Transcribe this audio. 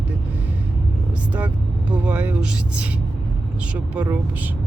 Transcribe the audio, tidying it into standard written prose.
Ось так буває у житті. Що поробиш?